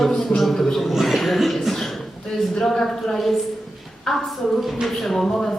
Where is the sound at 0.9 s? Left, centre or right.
Centre.